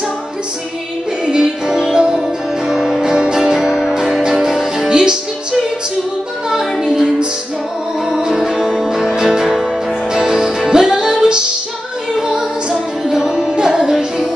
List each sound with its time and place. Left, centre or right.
1.2 s music: centre
6.5 s music: centre
8.2 s music: centre